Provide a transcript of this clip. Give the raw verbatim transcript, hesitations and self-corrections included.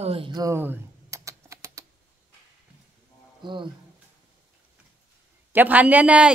Ôi, ôi. Ôi. Chụp hình đi anh ơi.